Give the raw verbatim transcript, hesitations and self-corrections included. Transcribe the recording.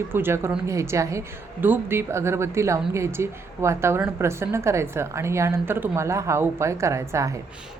पूजा करून घ्यायची आहे. धूप, दीप, अगरबत्ती लावून घ्यायची, वातावरण प्रसन्न करायचं आणि यानंतर तुम्हाला हा उपाय करायचा आहे.